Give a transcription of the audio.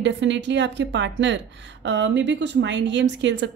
Definitely आपके partner may be कुछ mind games खेल सकते।